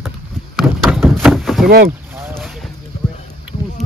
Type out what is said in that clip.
C'est bon.